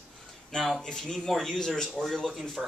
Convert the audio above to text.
Now, if you need more users or you're looking for